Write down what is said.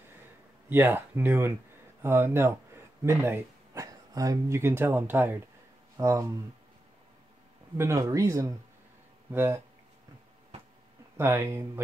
Yeah, noon. No, midnight. You can tell I'm tired. But no, the reason that I